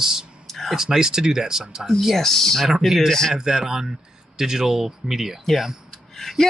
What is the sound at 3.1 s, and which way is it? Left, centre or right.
Speech, centre.